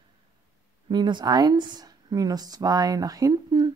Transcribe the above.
Minus 1, minus 2 nach hinten.